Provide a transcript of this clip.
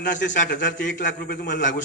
50 ते 60 हजार ते 1 लाख रुपये तुम्हाला लागू.